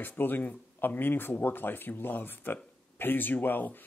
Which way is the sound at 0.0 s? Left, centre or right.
Left.